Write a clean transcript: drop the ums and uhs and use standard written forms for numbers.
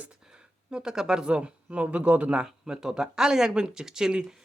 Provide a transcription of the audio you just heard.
No taka bardzo wygodna metoda, ale jak będziecie chcieli,